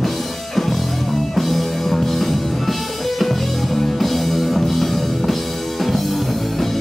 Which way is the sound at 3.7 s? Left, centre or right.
Centre.